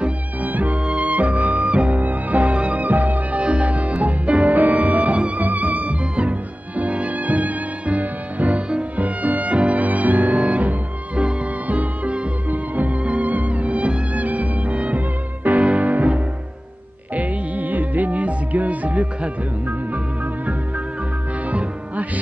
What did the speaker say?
Ey deniz gözlü kadın.